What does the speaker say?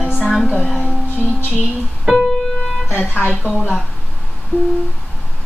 第三句係 G G，太高啦。